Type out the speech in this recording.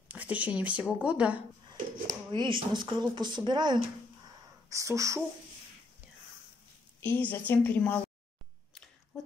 В течение всего года яичную скорлупу собираю, сушу и затем перемалываю. Вот.